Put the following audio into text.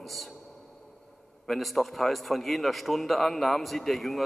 Wenn es dort heißt, von jener Stunde an nahm sie der Jünger.